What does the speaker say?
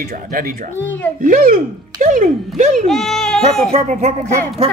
Draw, Daddy draw. Yellow, yellow, yellow. Purple, purple, purple, purple, purple.